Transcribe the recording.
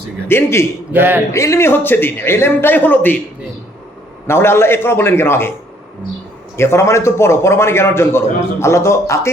দিন কি? জ্ঞান। ইলমি হচ্ছে দিন, ইলমটাই হলো দিন। না হলে আল্লাহ ইকরা বলেন কেন আগে? ইকরা মানে তো পড়ো, পড়ো মানে জ্ঞান অর্জন করো। আল্লাহ তো।